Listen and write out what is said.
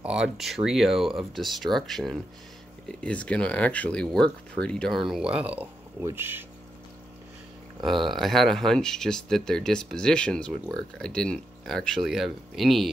Odd trio of destruction is going to actually work pretty darn well, which I had a hunch just that their dispositions would work. I didn't actually have any